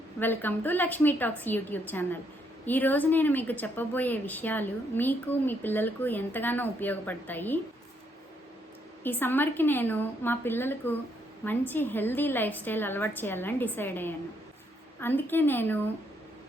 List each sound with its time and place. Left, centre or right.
0.2 s a woman's voice: centre
9.0 s a woman's voice: centre